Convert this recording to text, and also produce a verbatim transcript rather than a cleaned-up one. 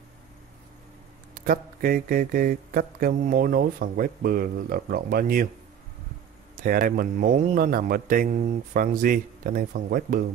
Cách cái cái cái cách cái mối nối phần web bừa là đoạn bao nhiêu. Thì ở đây mình muốn nó nằm ở trên flange cho nên phần web bừa.